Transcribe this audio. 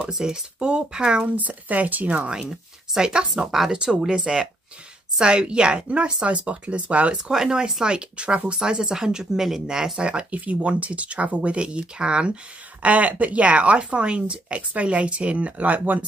What was this? £4.39. So that's not bad at all, is it? So yeah, nice size bottle as well. It's quite a nice like travel size. There's 100 ml in there. So if you wanted to travel with it, you can. But yeah, I find exfoliating like once